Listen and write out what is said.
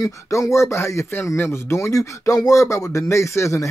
You. Don't worry about how your family members are doing you. Don't worry about what the naysayers and the